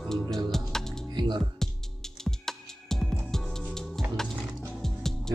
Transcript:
Umbrella, hanger.